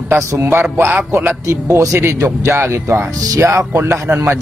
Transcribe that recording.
Kota Sumbar, baa kok lah tibo se di Jogja gitu ah. Sia ko lah nan